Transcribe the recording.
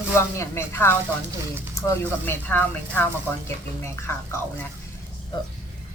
ดวงเนี่ยแม่เท่าตอนที่เราอยู่กับแม่เท่าแม่เท่ามาก่อนเก็บเป็นแม่ขาเก่านะ เออ